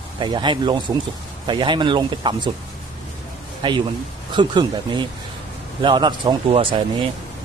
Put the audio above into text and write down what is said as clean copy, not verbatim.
แต่อย่าให้มันลงสูงสุด แต่อย่าให้มันลงไปต่ำสุด ให้อยู่มันครึ่งๆแบบนี้ แล้วเอาน็อตสองตัวใส่นี้